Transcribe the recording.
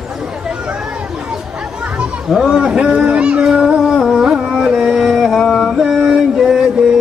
وحنا عليها من جديد.